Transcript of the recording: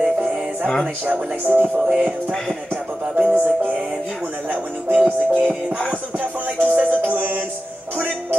Vans. I wanna shot with like 64 M's. Talking the top about business again. He want a lot with new Billies again. I want some top from like two sets of twins. 20.